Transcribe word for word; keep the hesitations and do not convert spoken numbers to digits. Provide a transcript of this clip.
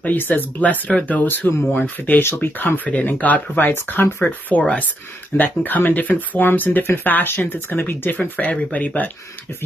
But he says, blessed are those who mourn, for they shall be comforted. And God provides comfort for us. And that can come in different forms and different fashions. It's gonna be different for everybody. But if